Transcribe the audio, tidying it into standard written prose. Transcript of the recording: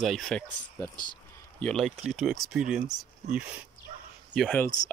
Are effects that you're likely to experience if your health.